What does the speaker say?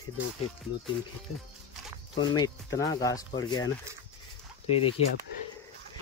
दो खेत, दो तीन खेत, तो उनमें इतना घास पड़ गया ना। तो ये देखिए आप।